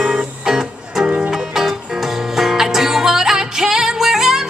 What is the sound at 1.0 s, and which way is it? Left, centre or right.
Music, right.